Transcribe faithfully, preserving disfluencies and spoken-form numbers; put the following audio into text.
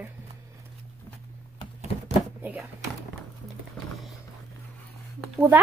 There you go. Well, that.